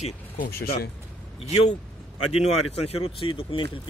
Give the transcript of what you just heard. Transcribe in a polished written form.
Cum și Da. Eu, adinioară, ți-am cerut ție documentele.